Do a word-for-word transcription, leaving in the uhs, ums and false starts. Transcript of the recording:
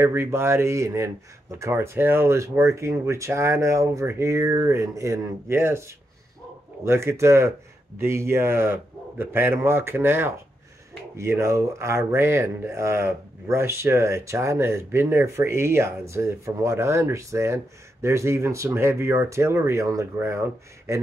Everybody, and then the cartel is working with China over here, and, and yes, look at the the uh, the Panama Canal. You know, Iran, uh, Russia, China has been there for eons. From what I understand, there's even some heavy artillery on the ground, and